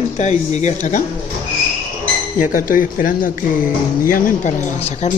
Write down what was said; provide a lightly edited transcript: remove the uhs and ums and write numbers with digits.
Y llegué hasta acá. Y acá estoy esperando a que me llamen para sacar.